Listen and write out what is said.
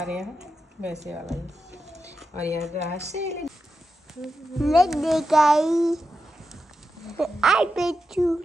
हमारे यहाँ वैसे वाला ही। और यह रहा। I bet you.